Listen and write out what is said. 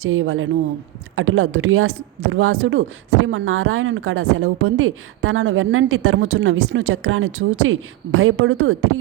చేయవలెను. అటుల దుర్వాసుడు శ్రీమన్నారాయణుని కాడ సెలవు పొంది తనను వెన్నంటి తరుముచున్న విష్ణు చక్రాన్ని చూచి భయపడుతూ తిరిగి.